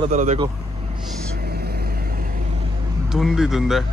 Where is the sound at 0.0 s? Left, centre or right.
Right.